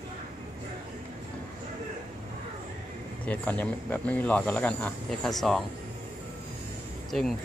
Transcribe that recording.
Test ก่อนยังแบบไม่มีหลอดก่อนแล้วกันอ่ะ test ค่า2จึง